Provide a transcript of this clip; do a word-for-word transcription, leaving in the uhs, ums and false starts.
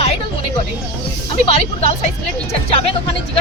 Idol মনে করে। আমি বারুইপুর গার্লস হাই স্কুলের টিচার, যাবেন ওখানে জিজ্ঞাসা।